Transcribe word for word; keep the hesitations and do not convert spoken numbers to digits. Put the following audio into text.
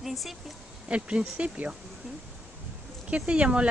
Principio. El principio. ¿Qué te llamó la